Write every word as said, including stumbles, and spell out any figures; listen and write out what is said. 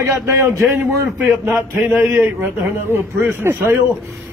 I got down January the fifth, nineteen eighty-eight, right there in that little prison cell.